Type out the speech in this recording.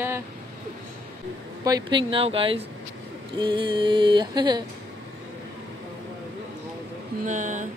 Yeah. Bright pink now, guys. Nah.